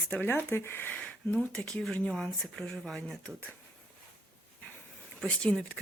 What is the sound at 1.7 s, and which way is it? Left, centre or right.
Speech, centre.